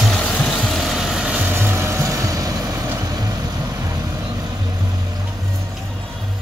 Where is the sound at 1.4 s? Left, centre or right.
Right.